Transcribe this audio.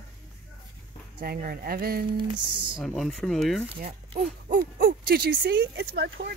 Danger and Evans. I'm unfamiliar. Yep. Ooh, ooh, ooh, did you see? It's my poor